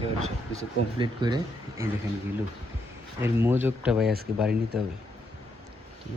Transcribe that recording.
সব কিছু কমপ্লিট করে এই দেখেন গিলু, এর মোজকটা ভাই আজকে বাড়ি নিতে হবে। ঠিক।